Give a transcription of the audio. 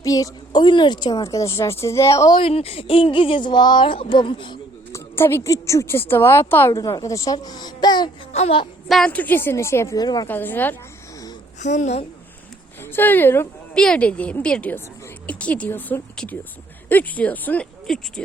Bir oyun öğreteceğim arkadaşlar size. O oyunun İngilizcesi var. Tabii ki Türkçesi de var. Pardon arkadaşlar. Ben Türkçesini şey yapıyorum arkadaşlar. Hemen söylüyorum. Bir dediğim bir diyorsun. İki diyorsun, iki diyorsun. Üç diyorsun, üç diyorsun.